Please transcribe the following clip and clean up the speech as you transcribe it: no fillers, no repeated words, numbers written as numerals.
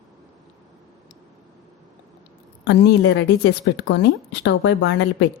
అన్నీ ఇలా రెడీ చేసి పెట్టుకొని స్టవ్ పై బాణలు పెట్టి.